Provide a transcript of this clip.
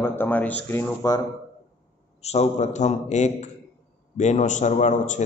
તમારી સ્ક્રીન ઉપર સૌ પ્રથમ 1 2નો સરવાળો છે.